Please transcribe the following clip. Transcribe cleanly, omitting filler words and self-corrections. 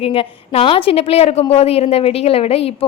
நான் சின்ன பிள்ளையா இருக்கும்போது இருந்த வெடிகளை விட இப்போ